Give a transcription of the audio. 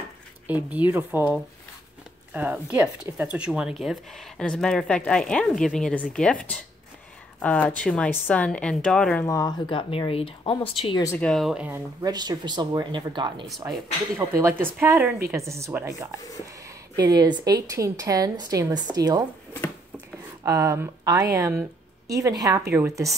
a beautiful gift if that's what you want to give. And as a matter of fact, I am giving it as a gift to my son and daughter-in-law who got married almost 2 years ago and registered for silverware and never got any. So I really hope they like this pattern because this is what I got. It is 1810 stainless steel. I am even happier with this